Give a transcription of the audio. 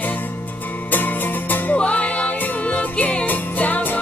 Why are you looking down?